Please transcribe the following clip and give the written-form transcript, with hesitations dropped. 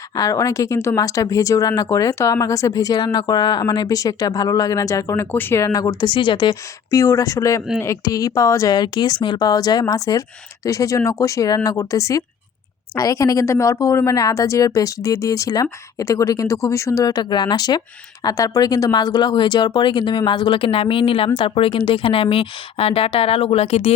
আর অনেকে কিন্তু মাছটা ভেজেও রান্না করে, তো আমার কাছে ভেজে রান্না করা মানে বেশি একটা ভালো লাগে না, যার কারণে কষিয়ে রান্না করতেছি, যাতে পিওর আসলে একটি পাওয়া যায় আর কি, স্মেল পাওয়া যায় মাছের। তো সেই জন্য কষিয়ে রান্না করতেছি। আর এখানে কিন্তু আমি অল্প পরিমাণে আদা জিরার পেস্ট দিয়ে দিয়েছিলাম, এতে করে কিন্তু খুবই সুন্দর একটা গ্রান আসে। আর তারপরে কিন্তু মাছগুলো হয়ে যাওয়ার পরে কিন্তু আমি মাছগুলোকে নামিয়ে নিলাম। তারপরে কিন্তু এখানে আমি ডাঁটা আর আলুগুলাকে দিয়ে